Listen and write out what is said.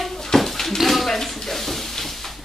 Jeg må bare sige det.